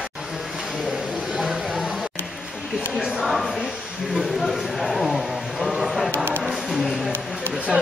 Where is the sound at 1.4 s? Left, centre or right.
Centre.